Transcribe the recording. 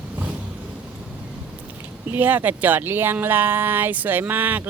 เรือก็จอดเรียงรายสวยมาก